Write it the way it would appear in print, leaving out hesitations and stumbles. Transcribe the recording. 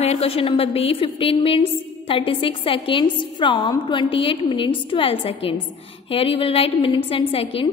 Here question number B, 15 minutes 36 seconds from 28 minutes 12 seconds. Here you will write minutes and seconds.